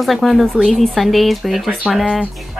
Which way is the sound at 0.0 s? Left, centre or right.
Centre.